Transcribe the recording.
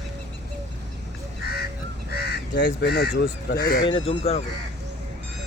જયેશભાઈનો juice પ્રખ્યાત. જયેશભાઈને zoom કરો.